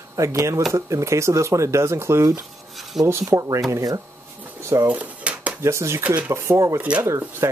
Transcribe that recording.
Again, in the case of this one, it does include a little support ring in here. So just as you could before with the other